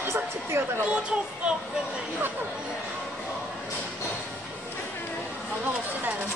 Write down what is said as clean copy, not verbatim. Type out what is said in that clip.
화상 채팅하다가 또 쳤어. 맨날. 먹어봅시다, 여러분.